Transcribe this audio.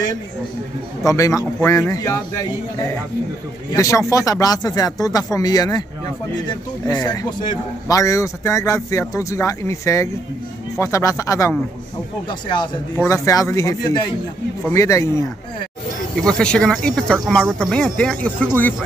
Também me acompanha, né? É. Deixar um forte abraço, Zé, a toda a família, né? E a família dele, todo mundo segue você, viu? Valeu, só tenho a agradecer a todos que me seguem. Um forte abraço a cada um. O povo da Ceasa. O povo da Ceasa de Recife. Família Deinha. Família Deinha. É. E você chega na pessoal, o Maru também tem e o frigorífico.